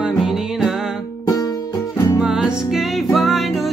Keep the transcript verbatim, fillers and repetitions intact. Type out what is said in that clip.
Menina. Mas quem vai nos